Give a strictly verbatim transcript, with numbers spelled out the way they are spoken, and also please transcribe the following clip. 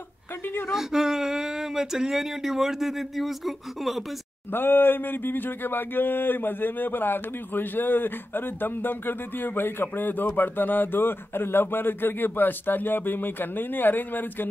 Continue रो। मैं चल जा रही हूँ, डिवोर्स दे देती हूँ उसको वापस। भाई मेरी बीवी छोड़ के भाग गई, मजे में पर आखिरी खुश है। अरे दम दम कर देती है भाई, कपड़े दो बर्तन दो। अरे लव मैरिज करके पछता लिया भाई, मैं करना ही नहीं, अरेंज मैरिज करना।